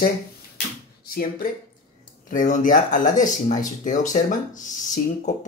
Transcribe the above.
Siempre redondear a la décima. Y si ustedes observan, 5.